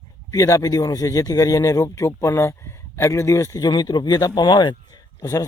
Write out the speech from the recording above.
પિયત આપી દેવાનું છે, જેથી કરી અને રોપ ચોપ પણ આગલો દિવસથી જો મિત્રો પિયત આપવામાં આવે તો સરસ.